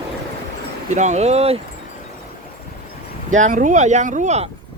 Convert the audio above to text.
พี่น้องเอ้ย ยางรั่ว ยางรั่ว